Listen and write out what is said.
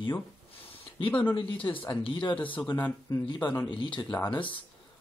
Libanon Elite ist ein Leader des sogenannten Libanon Elite Clanes.